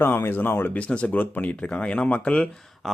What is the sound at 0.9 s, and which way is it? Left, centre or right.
Speech, left.